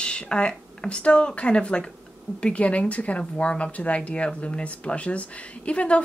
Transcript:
I'm still kind of like beginning to kind of warm up to the idea of luminous blushes, even though